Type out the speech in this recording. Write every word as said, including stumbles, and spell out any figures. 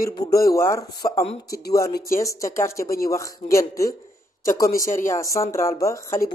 Mbir bu doy waar fa am ci diwaanu Thiès, ca quartier ba ñuy wax Ngent, ca commissariat central ba xale bu.